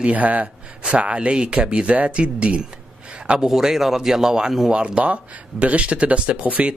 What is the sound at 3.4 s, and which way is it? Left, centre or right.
Speech, centre.